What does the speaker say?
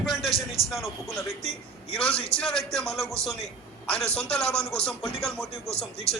Representation ఇచ్చినా ఒప్పుకున్న వ్యక్తి ఈ రోజు ఇచ్చిన వ్యక్తే మళ్ళీ కూర్చొని ఆయన సొంత లాభాని కోసం, పొలిటికల్ మోటివ్ కోసం దీక్ష.